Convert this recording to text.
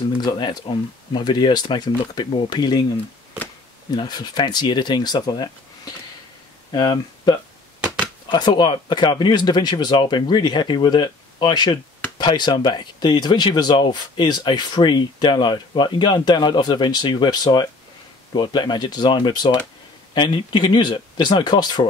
And things like that on my videos to make them look a bit more appealing and, you know, for fancy editing, stuff like that. But I thought, well, okay, I've been using DaVinci Resolve, been really happy with it. I should pay some back. The DaVinci Resolve is a free download, right? You can go and download off the DaVinci website, or Blackmagic Design website, and you can use it. There's no cost for